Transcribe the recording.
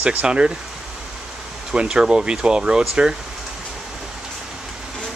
600 twin turbo V12 Roadster.